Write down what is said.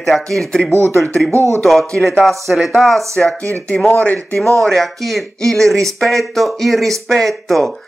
A chi il tributo il tributo, a chi le tasse le tasse, a chi il timore il timore, a chi il rispetto il rispetto.